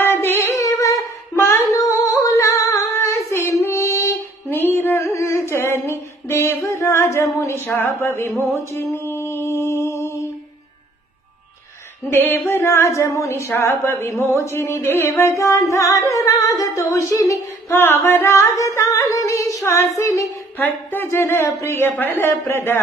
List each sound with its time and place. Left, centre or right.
0.0 s singing: left
0.6 s humming: left
1.3 s singing: left
1.8 s humming: left
2.3 s female singing: left
4.5 s a sound: left
8.7 s music: left
12.1 s speech: left
20.5 s a woman's voice: left